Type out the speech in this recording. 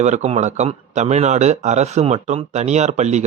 அனைவருக்கும் வணக்கம். தமிழ்நாடு அரசு மற்றும் தனியார் பள்ளிகள்.